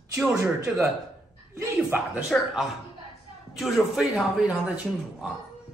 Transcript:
就是这个立法的事儿啊，就是非常非常的清楚啊。